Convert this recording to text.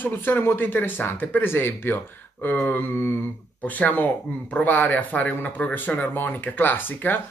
Soluzione molto interessante. Per esempio, possiamo provare a fare una progressione armonica classica.